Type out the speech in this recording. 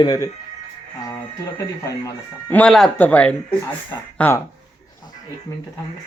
येणार आहे? तुला कधी पाहिजे मला सांग. मला आत्ता पाहिजे. आता? हा. एक मिनिट थांब.